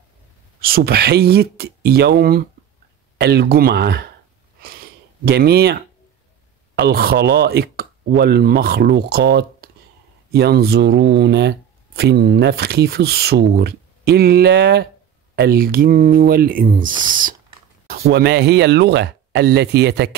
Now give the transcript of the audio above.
صبحية يوم الجمعة جميع الخلائق والمخلوقات ينظرون في النفخ في الصور إلا الجن والإنس. وما هي اللغة التي يتكلم؟